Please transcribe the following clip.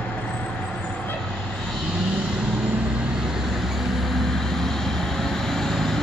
(no speech)